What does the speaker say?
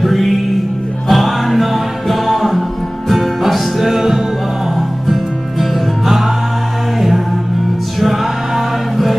Are not gone, are still on. I am traveling.